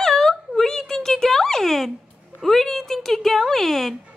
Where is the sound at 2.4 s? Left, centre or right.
Centre.